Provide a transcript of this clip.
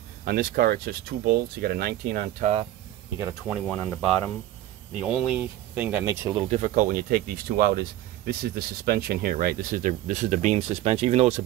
On this car, it's just two bolts. You got a 19 on top, you got a 21 on the bottom. The only thing that makes it a little difficult when you take these two out is this is the suspension here, right? This is the beam suspension. Even though it's a